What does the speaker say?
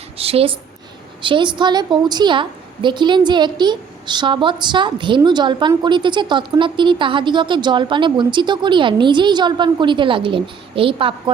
সেই স্থলে পৌঁছিয়া দেখিলেন যে একটি সবৎসা ধেনু জলপান করিতেছে। তৎক্ষণাৎ তিনি তাহাদিগকে জলপানে বঞ্চিত করিয়া নিজেই জলপান করিতে লাগিলেন। এই পাপ।